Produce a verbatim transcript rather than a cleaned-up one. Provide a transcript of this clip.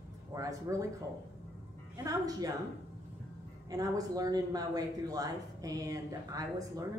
or I was really cold. And I was young, and I was learning my way through life, and I was learning.